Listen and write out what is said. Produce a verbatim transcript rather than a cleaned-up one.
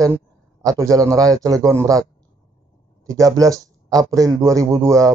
Atau Jalan Raya Cilegon Merak, tiga belas April dua ribu dua.